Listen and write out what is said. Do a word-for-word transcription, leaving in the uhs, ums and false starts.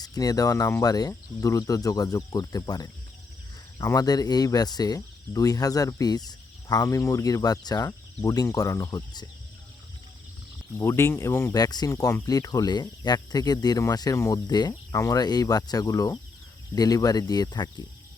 স্ক্রিনে দেওয়া নাম্বারে দ্রুত যোগাযোগ করতে পারেন। আমাদের এই ব্যাচে দুই হাজার পিস ফার্মি মুরগির বাচ্চা বুডিং করানো হচ্ছে। বুডিং এবং ভ্যাকসিন কমপ্লিট হলে এক থেকে দেড় মাসের মধ্যে আমরা এই বাচ্চাগুলো ডেলিভারি দিয়ে থাকি।